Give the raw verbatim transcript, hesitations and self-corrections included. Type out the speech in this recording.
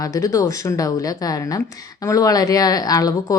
യാതൊരു ദോഷവും ഉണ്ടാവില്ല. കാരണം നമ്മൾ വളരെ അളവ്.